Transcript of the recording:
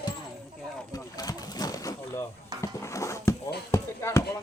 ให้แกออกกำลังกาย เอาเหรอ อ๋อ เป็นการออกกำลัง